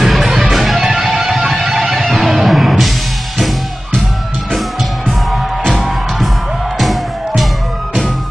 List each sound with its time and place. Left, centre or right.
0.0 s music: centre
1.0 s music: right
2.3 s music: centre
6.8 s music: centre